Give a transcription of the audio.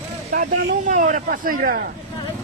Tá dando uma hora pra sangrar.